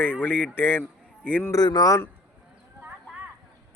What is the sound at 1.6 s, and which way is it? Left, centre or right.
Speech, left.